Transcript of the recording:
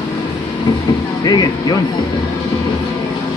制限40。